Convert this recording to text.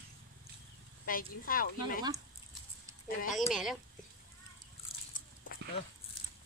ไปกินข้าวกินไหม มาลูกมา นั่งตักอีแม่แล้ว